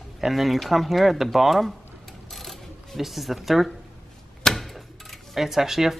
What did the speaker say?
And then you come here at the bottom. This is the third, it's actually a